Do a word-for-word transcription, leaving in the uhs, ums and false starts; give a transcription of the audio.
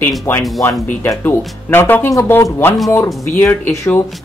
point one beta two. Now talking about one more weird issue.